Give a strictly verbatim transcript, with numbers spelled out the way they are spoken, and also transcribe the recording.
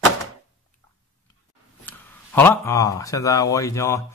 好了啊，现在我已经。